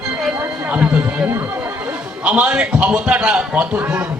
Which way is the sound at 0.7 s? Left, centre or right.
Centre.